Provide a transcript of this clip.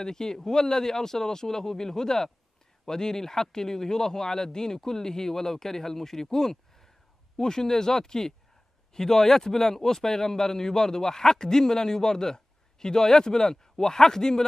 Aytadiki, huvallazi arsala rasulahu bil huda va dinil haqqi liyuzhirahu ala din kullihi walau karihal mushrikun. U shunday zotki, hidoyat bilan o'z payg'ambarini yubordi va haq din bilan yubordi. Hidoyat bilan va haq din bilan.